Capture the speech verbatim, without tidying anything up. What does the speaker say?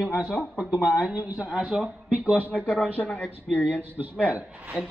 Yung aso, pag dumaan yung isang aso, because nagkaroon siya ng experience to smell. And